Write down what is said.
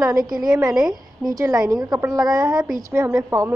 बनाने के लिए मैंने नीचे लाइनिंग का कपड़ा लगाया है, बीच में हमने फॉर्म।